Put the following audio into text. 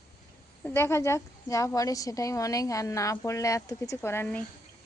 দেখা যাক, যা পড়ে সেটাই অনেক, আর না পড়লে আর তো কিছু করার নেই।